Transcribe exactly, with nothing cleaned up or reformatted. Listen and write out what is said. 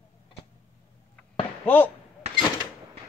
Pull.